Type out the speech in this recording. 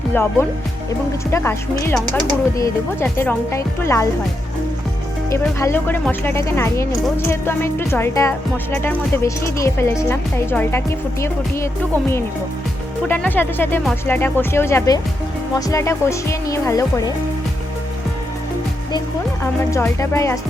লবণ এবং কিছুটা কাশ্মীরি লঙ্কার গুঁড়ো দিয়ে দেবো, যাতে রঙটা একটু লাল হয়। এবার ভালো করে মশলাটাকে নাড়িয়ে নেব। যেহেতু আমি একটু জলটা মশলাটার মধ্যে বেশি দিয়ে ফেলেছিলাম, তাই জলটাকে ফুটিয়ে ফুটিয়ে একটু কমিয়ে নেব। ফুটানোর সাথে সাথে মশলাটা কষেও যাবে। মশলাটা কষিয়ে নিয়ে ভালো করে দেখুন, আমার জলটা প্রায় আস্তে